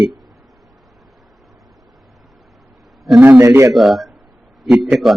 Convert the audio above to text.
อันนั้นเรียกว่า จิตซะก่อน